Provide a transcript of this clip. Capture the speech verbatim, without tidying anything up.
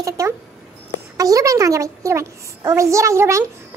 सकते हो। और हीरो ब्रांड कहाँ गया भाई? हीरो ब्रांड, ओ भाई ये रहा हीरो ब्रांड।